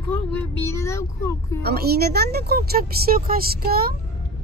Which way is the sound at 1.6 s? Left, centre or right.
Right.